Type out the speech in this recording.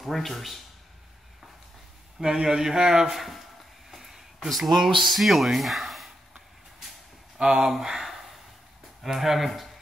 Renters. Now, you know, you have this low ceiling, and I haven't